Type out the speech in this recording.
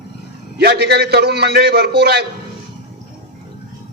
या ठिकाणी तरुण मंडळी भरपूर आहेत.